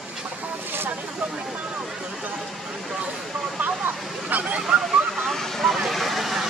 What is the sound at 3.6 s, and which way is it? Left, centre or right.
Speech, right.